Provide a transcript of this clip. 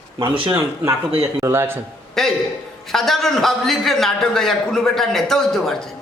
মানুষের নাটক। Roll action. এই সাধারণ পাবলিকরে নাটক গাইয়া কুনু বেটা নেতা অইতো পারছে না।